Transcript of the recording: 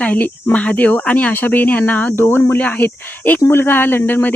राहिली. महादेव आणि आशाबेन यांना दोन मुले आहेत. एक मुलगा लंडनमध्ये.